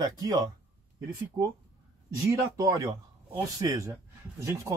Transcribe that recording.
Aqui, ó, ele ficou giratório, ó. Ou seja, a gente